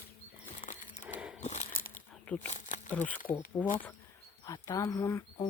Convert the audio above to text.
Тут розкопував, а там он.